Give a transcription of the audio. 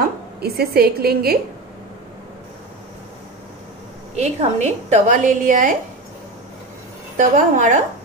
हम इसे सेक लेंगे। एक हमने तवा ले लिया है। तवा हमारा